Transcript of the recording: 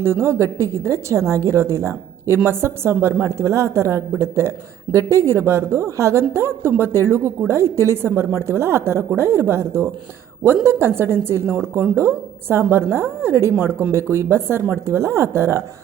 ಗಟ್ಟಿಗಿದ್ರೆ ಚೆನ್ನಾಗಿರೋದಿಲ್ಲ. ಈ ಮಸಪ್ಪು ಸಾಂಬಾರು ಮಾಡ್ತೀವಲ್ಲ ಆ ಥರ ಆಗಿಬಿಡುತ್ತೆ. ಗಟ್ಟಿಗಿರಬಾರ್ದು, ಹಾಗಂತ ತುಂಬ ತೆಳುಗೂ ಕೂಡ ಈ ತಿಳಿ ಸಾಂಬಾರು ಮಾಡ್ತೀವಲ್ಲ ಆ ಥರ ಕೂಡ ಇರಬಾರ್ದು. ಒಂದು ಕನ್ಸಿಸ್ಟೆನ್ಸಿಲಿ ನೋಡಿಕೊಂಡು ಸಾಂಬಾರನ್ನ ರೆಡಿ ಮಾಡ್ಕೊಬೇಕು. ಈ ಬಸ್ಸಾರು ಮಾಡ್ತೀವಲ್ಲ ಆ ಥರ.